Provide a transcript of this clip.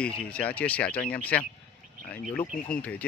Thì sẽ chia sẻ cho anh em xem. Nhiều lúc cũng không thể chia.